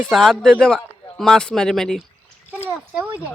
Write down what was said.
হাত দিয়ে দিয়ে মাছ মারি মারি।